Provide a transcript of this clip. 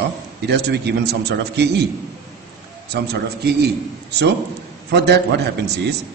It has to be given some sort of KE, some sort of KE. So for that, what happens is,